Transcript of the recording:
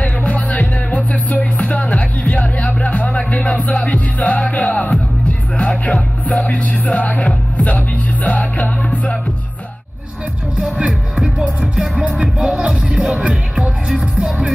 Pana i na emocje w swoich stanach i wiary Abrahama, gdy mam zabić Izaaka. Zabić Izaaka, zabić Izaaka, zabić Izaaka, zabić Izaaka. Myślę wciąż o tym, by poczuć jak motyl wolności dotyk. Odcisk stopy.